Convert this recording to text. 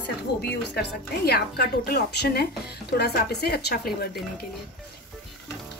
है तो वो भी यूज़ कर सकते हैं। ये आपका टोटल ऑप्शन है, थोड़ा सा आप इसे अच्छा फ्लेवर देने के लिए।